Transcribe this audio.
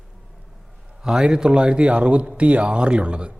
1966-ലുള്ളത്.